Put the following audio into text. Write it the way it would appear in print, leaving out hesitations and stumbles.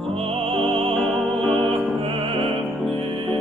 Our heavenly.